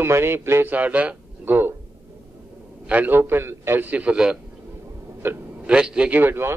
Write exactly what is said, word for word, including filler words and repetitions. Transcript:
Money, place order, go. And open L C for the rest. They give advance.